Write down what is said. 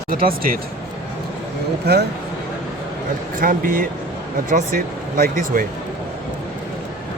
Adjusted. Open and can be adjusted like this way.